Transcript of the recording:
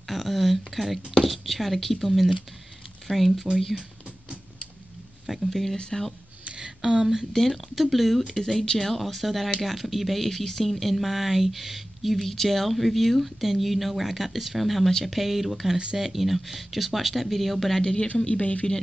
I'll kind of try to keep them in the frame for you if I can figure this out. Then the blue is a gel also that I got from eBay. If you've seen in my UVgel review, then you know where I got this from, how much I paid, what kind of set, you know. Just watch that video, but I did get it from eBay if you didn't